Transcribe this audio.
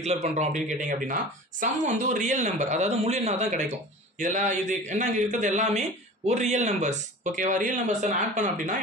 Declare பண்ணுறோம் அப்படின்னு கேட்டிங்க அப்படின்னா, சம் வந்து ஒரு ரியல் நம்பர், அதாவது முழு எண்ணாக தான் கிடைக்கும். இதெல்லாம் இது என்ன இங்கே இருக்கிறது எல்லாமே ஒரு ரியல் நம்பர்ஸ், ஓகேவா? ரியல் நம்பர்ஸ் நான் ஆட் பண்ண அப்படின்னா.